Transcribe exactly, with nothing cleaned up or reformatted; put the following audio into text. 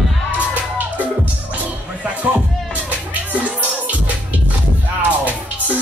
Me sacó. Chao.